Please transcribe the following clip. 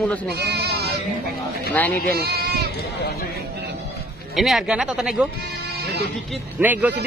Mulus nih. Nah, ini dia nih. Ini harga net atau nego? Nego dikit. Nego sedikit.